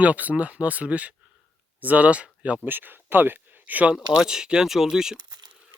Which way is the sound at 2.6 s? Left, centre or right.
Right.